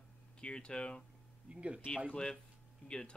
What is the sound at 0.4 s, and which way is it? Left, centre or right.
Speech, left.